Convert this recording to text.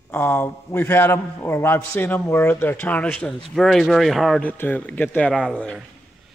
We've had them, or I've seen them where they're tarnished, and it's very, very hard to get that out of there.